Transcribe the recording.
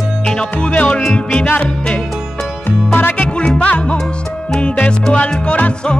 Y no pude olvidarte. ¿Para qué culpamos de esto al corazón?